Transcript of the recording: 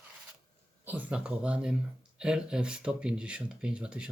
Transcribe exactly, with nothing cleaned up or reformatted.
Oznakowanym L F sto pięćdziesiąt pięć dwa tysiące.